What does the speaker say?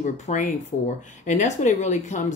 Were praying for. And that's what it really comes